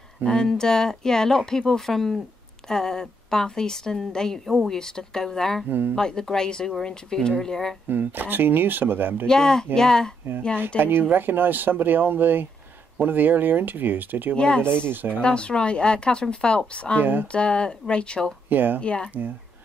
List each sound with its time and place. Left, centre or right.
0.2 s speech: centre
4.5 s speech: centre
4.7 s speech: centre
7.9 s speech: right
9.3 s speech: centre
10.8 s speech: right
14.3 s speech: left
14.8 s speech: right
15.2 s speech: left
17.0 s speech: right
17.3 s speech: left
18.5 s speech: right
18.8 s speech: left